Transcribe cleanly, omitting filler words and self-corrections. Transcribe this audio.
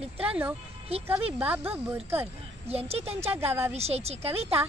मित्रांनो, ही कवी बा. भ. बोरकर यांची त्यांच्या गावाविषयीची कविता.